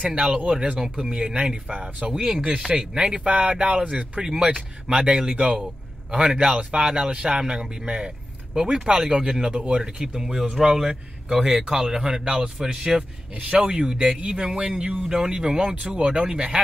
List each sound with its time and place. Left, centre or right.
0.0 s speech: right
1.2 s speech: right